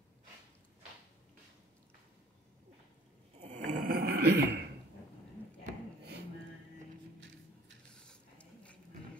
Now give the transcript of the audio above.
Chảy.